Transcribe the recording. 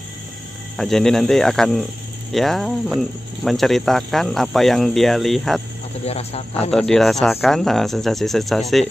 Ajendi nanti akan ya menceritakan apa yang dia lihat atau dia rasakan, atau dirasakan, sensasi-sensasi.